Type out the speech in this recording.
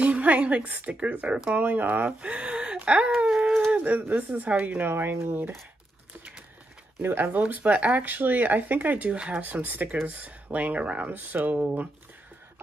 My like stickers are falling off. This is how you know I need new envelopes, but actually I think I do have some stickers laying around, so.